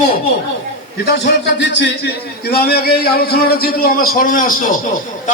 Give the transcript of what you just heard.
গীতার শ্লোকটা দিচ্ছি, কিন্তু আমি আগে এই আলোচনাটা যেহেতু আমার স্মরণে আসলো।